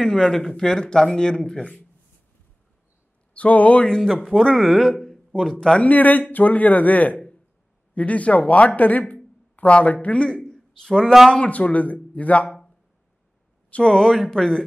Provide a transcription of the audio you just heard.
வேர்டுக்கு பேர் தண்ணீர்னு பேர். ஸோ இந்த பொருள் ஒரு தண்ணீரை சொல்கிறது. It is a watery ப்ராடக்ட்னு சொல்லாமல் சொல்லுது. இதான். ஸோ இப்போ இது.